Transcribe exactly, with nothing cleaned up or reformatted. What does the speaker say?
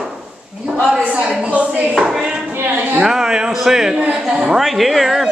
Oh, is it close Abraham? Yeah. No, I don't see it. Right here.